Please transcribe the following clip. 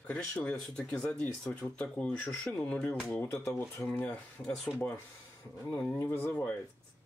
Решил я все-таки задействовать вот такую еще шину нулевую. Вот это вот у меня особо, ну, не вызывает.